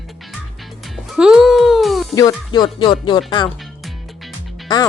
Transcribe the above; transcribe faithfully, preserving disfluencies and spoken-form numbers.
หยุดหยุดหยุดหยุดอ้าว อ้าว